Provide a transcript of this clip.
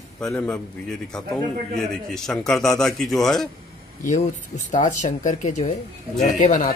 पहले मैं ये दिखाता हूँ, ये देखिए शंकर दादा की जो है, ये उस्ताद शंकर के जो है लड़के बनाते।